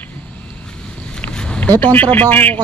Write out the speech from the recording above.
Ito ang trabaho ko.